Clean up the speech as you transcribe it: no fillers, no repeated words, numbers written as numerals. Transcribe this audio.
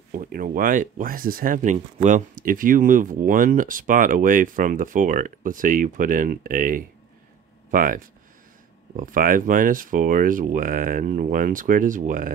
You know, why is this happening? Well, if you move one spot away from the 4, let's say you put in a 5. Well, 5 minus 4 is 1. 1 squared is 1.